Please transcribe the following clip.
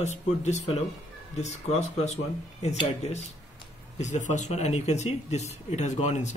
First put this fellow, this cross cross one inside this. This is the first one, and you can see this, it has gone inside.